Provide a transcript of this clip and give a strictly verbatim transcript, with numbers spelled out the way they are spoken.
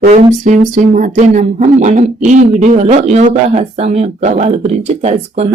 ఓం శ్రీం శ్రీ మాత్రే నమః. మనం ఈ వీడియోలో యోగా హస్తం యొక్క వాళ్ళ గురించి తెలుసుకుందాం.